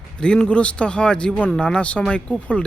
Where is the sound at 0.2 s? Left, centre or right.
Centre.